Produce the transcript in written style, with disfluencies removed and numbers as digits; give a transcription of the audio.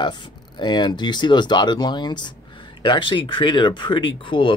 And do you see those dotted lines? It actually created a pretty cool